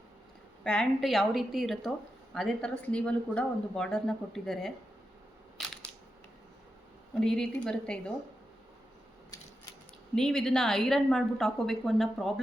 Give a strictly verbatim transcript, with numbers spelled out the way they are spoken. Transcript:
Pant ಯಾವ ರೀತಿ ಇರುತ್ತೋ ಅದೇ ಥರ ಸ್ಲೀವಲ್ಲೂ ಕೂಡ ಒಂದು ಬಾರ್ಡರ್ನ ಕೊಟ್ಟಿದ್ದಾರೆ ನೋಡಿ. ಈ ರೀತಿ ಬರುತ್ತೆ ಇದು. ನೀವು ಇದನ್ನು ಐರನ್ ಮಾಡಿಬಿಟ್ಟು ಹಾಕೋಬೇಕು ಅನ್ನೋ ಪ್ರಾಬ್ಲಮ್.